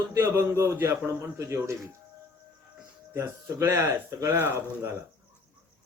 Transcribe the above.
कोणते अभंग जे आपण म्हणतो जेवढे बी, त्या सगळ्या सगळ्या अभंगाला.